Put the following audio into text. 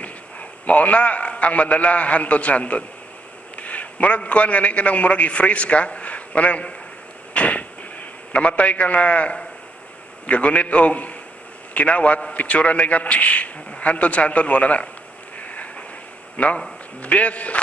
Mao na ang madala hantod sa hantod. Murag kuan ngani kanang murag i-freeze ka, kanang namatay ka nga gagunit og kinawat, picture na nga hantod sa hantod mo na na. No? Death.